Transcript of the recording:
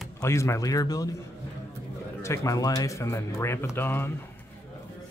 I'll use my leader ability, take my life, and then Rampidon.